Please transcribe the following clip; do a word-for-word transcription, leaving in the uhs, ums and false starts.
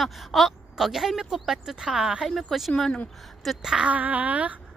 어, 거기 할미꽃밭도 다 할미꽃 심어놓은 것도 다.